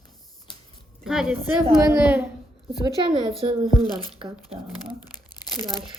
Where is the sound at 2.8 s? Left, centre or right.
Centre.